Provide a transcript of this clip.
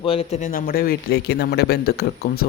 അതുപോലെ തന്നെ നമ്മുടെ വീട്ടിലേക്ക് നമ്മുടെ ബന്ധുക്കൾക്കും.